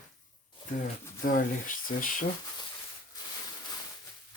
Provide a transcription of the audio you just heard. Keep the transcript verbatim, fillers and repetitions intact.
Так, далі це що?